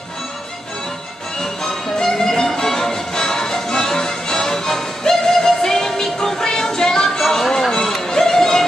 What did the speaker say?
Se mi compri un gelato.